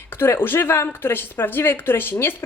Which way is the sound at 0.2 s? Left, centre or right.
Left.